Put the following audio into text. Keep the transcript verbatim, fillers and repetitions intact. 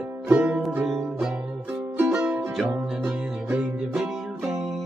Poor Rudolph, joining in a reindeer video game.